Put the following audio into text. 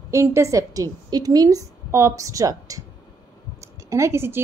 Intercepting, it means obstruct, है ना, किसी चीज।